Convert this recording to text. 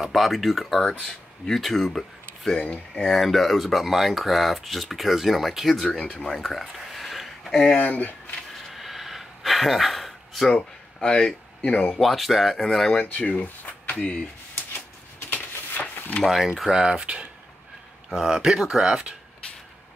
Bobby Duke Arts YouTube thing, and it was about Minecraft, just because, you know, my kids are into Minecraft. And so I, you know, watched that, and then I went to the Minecraft Papercraft.